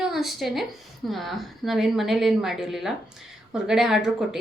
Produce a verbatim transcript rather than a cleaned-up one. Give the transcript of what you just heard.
ಅಷ್ಟೇ, ನಾವೇನು ಮನೇಲೇನು ಮಾಡಿರಲಿಲ್ಲ, ಹೊರಗಡೆ ಆರ್ಡ್ರ್ ಕೊಟ್ಟಿದ್ದು.